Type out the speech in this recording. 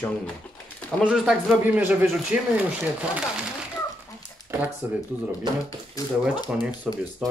Ciągnie. A może tak zrobimy, że wyrzucimy już je, co? Tak sobie tu zrobimy. Pudełeczko niech sobie stoi.